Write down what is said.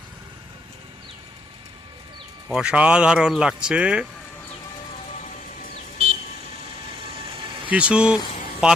অসাধারণ লাগছে। কিছু।